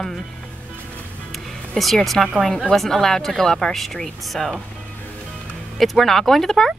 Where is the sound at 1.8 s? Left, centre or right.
Centre.